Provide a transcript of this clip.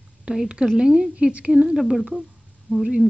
Tight कर लेंगे खींच के ना रबड़ को, और इन।